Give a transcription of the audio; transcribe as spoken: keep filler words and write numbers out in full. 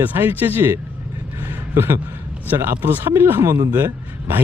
사 일째지? 그럼 제가 앞으로 삼 일 남았는데 많이.